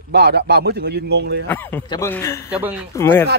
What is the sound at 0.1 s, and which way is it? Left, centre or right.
Speech, right.